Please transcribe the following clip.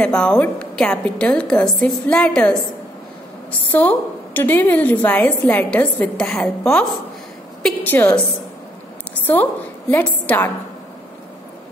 About capital cursive letters. So today we'll revise letters with the help of pictures. So let's start.